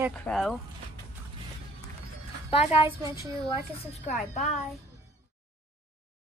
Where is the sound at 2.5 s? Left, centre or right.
Centre.